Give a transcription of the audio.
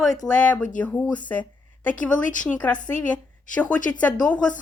Лебеді, гуси, такі величні й красиві, що хочеться довго.